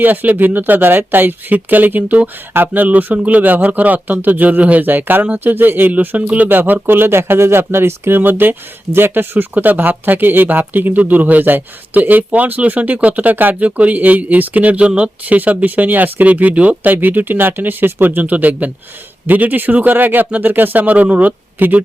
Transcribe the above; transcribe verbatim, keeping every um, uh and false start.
আসলে ভিন্নতা দাঁড়ায়। তাই শীতকালে কিন্তু আপনার লোশনগুলো ব্যবহার করা অত্যন্ত জরুরি হয়ে যায়। কারণ হচ্ছে যে এই লোশনগুলো ব্যবহার করলে দেখা যায় যে আপনার স্কিনের মধ্যে যে একটা শুষ্কতা ভাব থাকে, এই ভাবটি কিন্তু দূর হয়ে যায়। তো এই পন্ডস লোশনটি কতটা কার্যকরী এই স্কিনের জন্য, সেসব বিষয় নিয়ে আজকের এই ভিডিও। তাই ভিডিওটি না টেনে শেষ পর্যন্ত দেখবেন। ভিডিওটি শুরু করার আগে আপনাদের কাছে আমার অনুরোধ, ভিডিও।